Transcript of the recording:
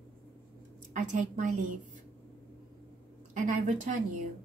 I take my leave, and I return you